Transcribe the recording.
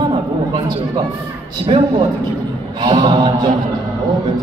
편안하고 항상 뭔가 집에 온 것 같은 기분이에요. 아, 완전.